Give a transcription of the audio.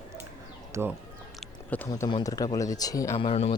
তো প্রথমত মন্ত্রটা বলে দিচ্ছি আমার অনুমতি।